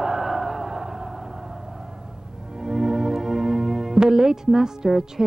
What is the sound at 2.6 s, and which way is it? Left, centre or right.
Music, right.